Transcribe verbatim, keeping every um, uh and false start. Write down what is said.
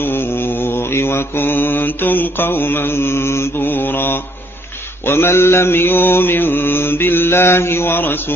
السوء وكنتم قوما بورا. ومن لم يؤمن بالله ورسوله.